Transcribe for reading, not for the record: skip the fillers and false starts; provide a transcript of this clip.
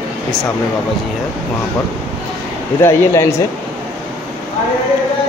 इस सामने बाबा जी है वहाँ पर। इधर आइए लाइन से।